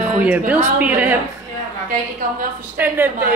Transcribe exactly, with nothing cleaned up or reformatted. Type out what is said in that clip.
Goede bilspieren hebt. Kijk, ik kan wel versterken, maar...